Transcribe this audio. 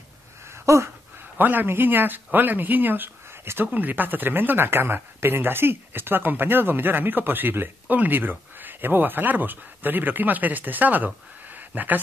Uf, hola amiguiñas, hola amiguiños. Estou cun gripazo tremendo na cama, pero aínda así estou acompañado do mellor amigo posible, un libro. E vou a falarvos do libro que imos ver este sábado na Casa.